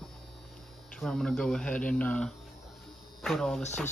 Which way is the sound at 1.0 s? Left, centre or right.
Centre.